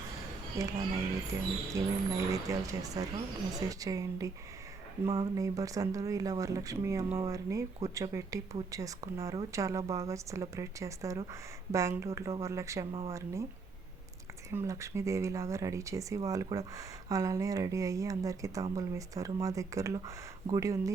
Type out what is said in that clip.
ఎలా నైవేద్యం, ఏమేమి నైవేద్యాలు చేస్తారో మెసేజ్ చేయండి. మా నైబర్స్ అందరూ ఇలా వరలక్ష్మి అమ్మవారిని కూర్చోబెట్టి పూజ చేసుకున్నారు. చాలా బాగా సెలబ్రేట్ చేస్తారు బెంగళూరులో వరలక్ష్మి అమ్మవారిని. సేమ్ లక్ష్మీదేవి లాగా రెడీ చేసి వాళ్ళు కూడా అలానే రెడీ అయ్యి అందరికీ తాంబూలం ఇస్తారు. మా దగ్గరలో గుడి ఉంది.